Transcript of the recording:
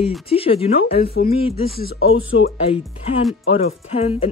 t-shirt, you know? And for me, this is also a 10 out of 10. And